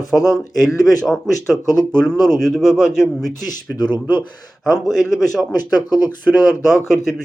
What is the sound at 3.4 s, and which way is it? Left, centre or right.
Speech, left.